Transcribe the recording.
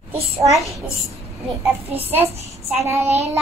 This one is with a Princess Cinderella.